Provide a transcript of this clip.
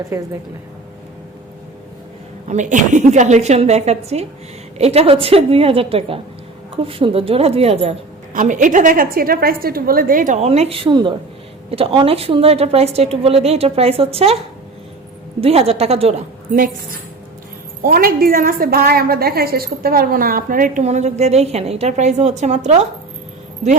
Face দেখলে। আমি এই কালেকশন দেখাচ্ছি, এটা হচ্ছে 2000 টাকা, খুব সুন্দর জোড়া 2000। আমি এটা দেখাচ্ছি, এটা প্রাইসটা একটু বলে দিই, এটা অনেক সুন্দর, এটা অনেক সুন্দর, এটা প্রাইসটা একটু বলে দিই, এটা প্রাইস হচ্ছে 2000 টাকা জোড়া। নেক্সট, অনেক ডিজাইন আছে ভাই, আমরা দেখাই শেষ করতে পারবো না, আপনারা একটু মনোযোগ দিয়ে দেখেন। এটার প্রাইসও হচ্ছে মাত্র দুই।